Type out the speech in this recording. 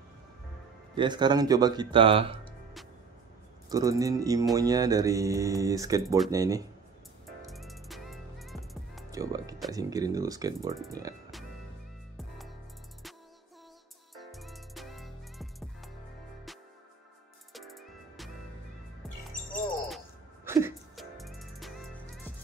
Ya, sekarang coba kita turunin imonya dari skateboardnya ini. Coba kita singkirin dulu skateboardnya.